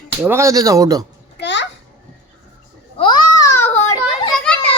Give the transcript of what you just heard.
हे बघा त्याचा होट. का? ओ, होड.